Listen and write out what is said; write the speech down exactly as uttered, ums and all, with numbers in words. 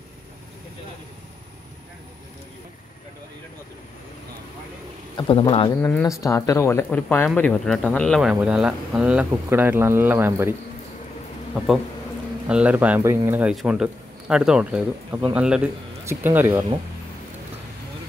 അപ്പോൾ നമ്മൾ ആദ്യം തന്നെ സ്റ്റാർട്ടർ പോലെ ഒരു പഴംപൊരി പറ്റും കേട്ടോ. നല്ല പഴംപൊരി, നല്ല നല്ല കുക്കഡായിട്ടുള്ള നല്ല പഴംപൊരി. അപ്പം നല്ലൊരു പഴംപൊരി ഇങ്ങനെ കഴിച്ചുകൊണ്ട് അടുത്ത ഓർഡർ ചെയ്തു. അപ്പം നല്ലൊരു ചിക്കൻ കറി പറഞ്ഞു.